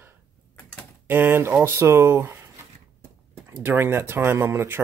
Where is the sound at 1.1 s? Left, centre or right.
Right.